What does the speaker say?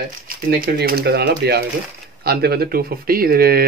இன்னைக்கும் லீவுன்றதுனால அப்படி ஆகுது. அந்த வந்து 250, இது.